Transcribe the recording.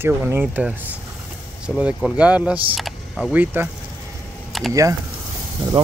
Qué bonitas. Solo de colgarlas, agüita y ya.